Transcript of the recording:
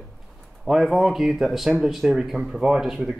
I have argued that assemblage theory can provide us with a